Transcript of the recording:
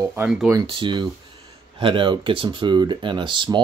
I'm going to head out, get some food, and a small